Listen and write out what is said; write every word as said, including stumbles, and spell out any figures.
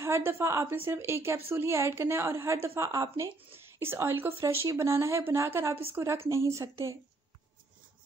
हर दफ़ा आपने सिर्फ एक कैप्सूल ही ऐड करना है और हर दफ़ा आपने इस ऑयल को फ्रेश ही बनाना है, बनाकर आप इसको रख नहीं सकते।